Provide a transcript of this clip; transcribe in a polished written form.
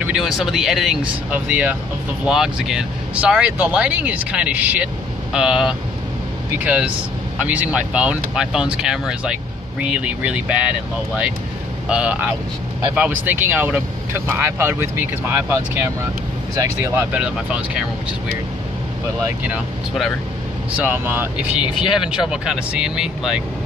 Be doing some of the editings of the vlogs again. Sorry, the lighting is kind of shit because I'm using my phone. My phone's camera is like really, really bad in low light. If I was thinking, I would have took my iPod with me because my iPod's camera is actually a lot better than my phone's camera, which is weird. But like, you know, it's whatever. So if you're having trouble kind of seeing me, like,